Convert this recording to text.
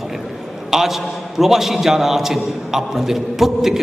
আজ প্রবাসী যারা আছেন, আপনাদের প্রত্যেকের।